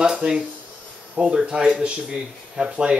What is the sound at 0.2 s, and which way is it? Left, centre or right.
Speech, right.